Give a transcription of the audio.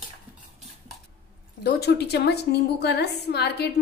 2 छोटी चम्मच नींबू का रस। मार्केट